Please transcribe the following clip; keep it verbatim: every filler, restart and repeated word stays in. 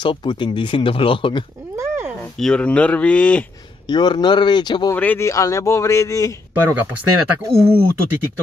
So putting this in the vlog. Ne. You're nervy. You're nervy, če bo vredi ali ne bo vredi. Prvo ga posneme tako, uuu, to ti TikTok.